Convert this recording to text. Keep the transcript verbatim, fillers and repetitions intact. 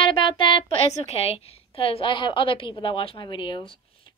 About that, but it's okay, because I have other people that watch my videos.